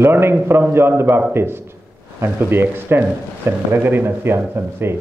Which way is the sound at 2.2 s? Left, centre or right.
Right.